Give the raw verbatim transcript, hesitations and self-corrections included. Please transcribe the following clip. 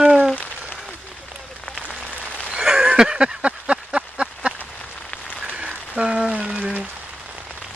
Ah.